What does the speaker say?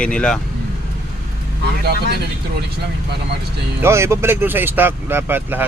Nila. Pero dapat yan electronics lang eh, para maris niya yung... Oh, ibabalik doon sa stock dapat lahat.